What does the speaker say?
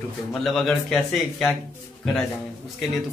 पे, मतलब अगर कैसे क्या करा जाए उसके लिए तो।